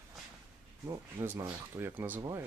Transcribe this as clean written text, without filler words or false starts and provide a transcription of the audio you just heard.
Ну, не знаю, хто як називає.